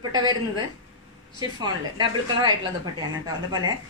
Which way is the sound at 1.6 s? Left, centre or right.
Centre.